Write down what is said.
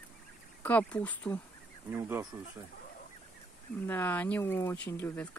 Капусту. Неудавшуюся. Да, они очень любят.